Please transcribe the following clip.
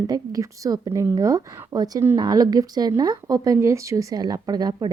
అంటే gifts opening. వచ్చిన 4 gifts అయినా ఓపెన్ చేసి చూసేయాలి అప్పటికప్పుడే.